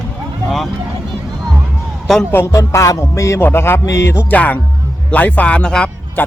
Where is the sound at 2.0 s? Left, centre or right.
Centre.